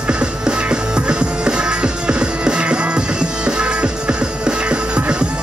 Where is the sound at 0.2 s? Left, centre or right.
Right.